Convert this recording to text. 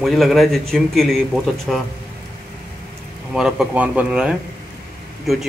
मुझे लग रहा है ये जिम के लिए बहुत अच्छा हमारा पकवान बन रहा है। जो।